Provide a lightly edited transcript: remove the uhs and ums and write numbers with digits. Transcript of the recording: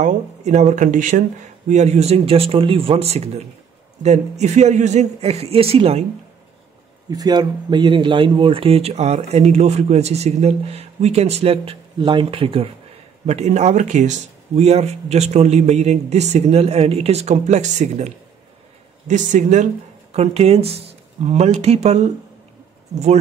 Now in our condition we are using just only one signal. Then if we are using AC line, if we are measuring line voltage or any low frequency signal, we can select line trigger. But in our case we are just only measuring this signal, and it is complex signal. This signal contains multiple voltage.